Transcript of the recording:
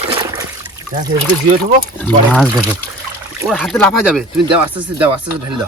দেখ, এর ভিতরে জিও থবো। মাছ দেখো। ওর হাতে লাফা যাবে, তুমি দাও আস্তে আস্তে, দাও আস্তে আস্তে ঢেলে দাও।